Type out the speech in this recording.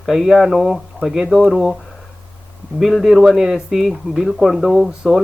ಕೈಯಾನು, ಹೊಗೆದೋರು, ಬಿಲ್ದಿರುವನೆರೆಸಿ, ಬಿಲ್ಕೊಂಡು.